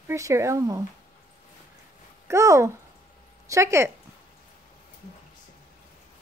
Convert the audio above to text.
Where's your Elmo? Go! Check it.